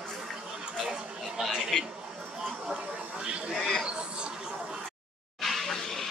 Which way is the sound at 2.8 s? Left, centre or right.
Right.